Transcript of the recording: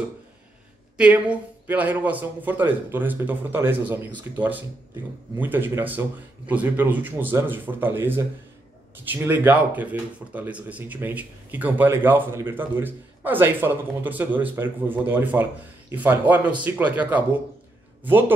Temo pela renovação com Fortaleza. Com todo respeito ao Fortaleza, os amigos que torcem, tenho muita admiração, inclusive pelos últimos anos de Fortaleza. Que time legal que é ver o Fortaleza recentemente, que campanha legal foi na Libertadores. Mas aí, falando como torcedor, eu espero que o Vojvoda olhe e fale: ó, meu ciclo aqui acabou, vou